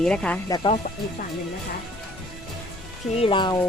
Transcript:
นี้นะคะ แล้วก็อีกฝั่งหนึ่งนะคะ ที่เรา